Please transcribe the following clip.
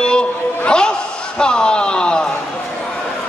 Haskan.